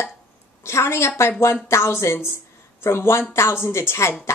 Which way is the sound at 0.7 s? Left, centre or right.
Left.